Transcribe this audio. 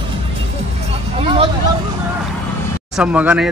सब मगन है।